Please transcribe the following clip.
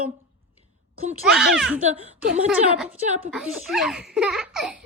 Kum torbası da Tom'a çarpıp çarpıp düşüyor.